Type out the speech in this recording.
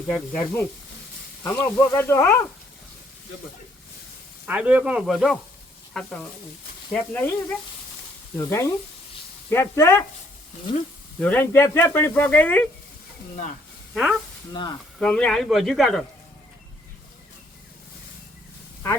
ધરમું આમાં ઊભો કરજો હો. આડો એકમાં બધો. આ તો ટેપ નહીં કે લોઢાની ટેપ છે? લોઢાની ટેપ છે પણ પગ એવી? ના. હા. ના. તો અમને હાલ બધી કાઢો. આ.